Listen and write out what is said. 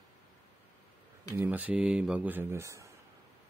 Ini masih bagus ya guys.